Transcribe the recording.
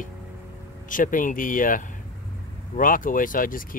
Chipping the rock away, so I just keep